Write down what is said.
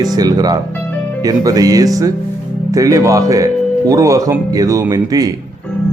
செல்கிறார் என்பதை இயேசு தெளிவாக உருவகம் எதுவுமின்றி.